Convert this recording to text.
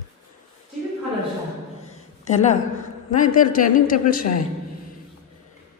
ཊི་ཝི་ཁ་ལ་བཞག་དེ་ལ་ང་ཡི་དེར་ཌའི་ནིང་ཊེ་བལ་བཞག་ཡིན།